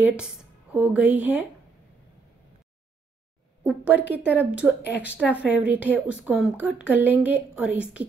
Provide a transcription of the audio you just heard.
हो गई है। ऊपर की तरफ जो एक्स्ट्रा फैब्रिक है उसको हम कट कर लेंगे और इसकी।